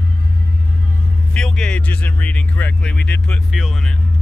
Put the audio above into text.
Fuel gauge isn't reading correctly. We did put fuel in it.